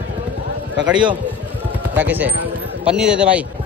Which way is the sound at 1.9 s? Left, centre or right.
Centre.